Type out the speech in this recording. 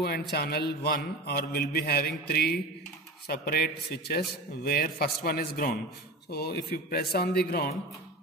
And channel 1 or will be having three separate switches where first one is ground. So if you press on the ground,